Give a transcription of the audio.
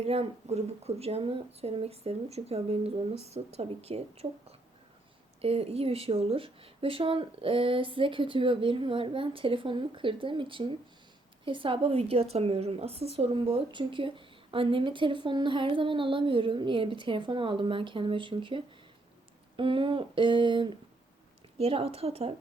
Telegram grubu kuracağımı söylemek istedim. Çünkü haberiniz olması tabii ki çok iyi bir şey olur. Ve şu an size kötü bir haberim var. Ben telefonumu kırdığım için hesaba video atamıyorum. Asıl sorun bu. Çünkü annemin telefonunu her zaman alamıyorum. Yeni bir telefon aldım ben kendime çünkü. Onu yere ata ata.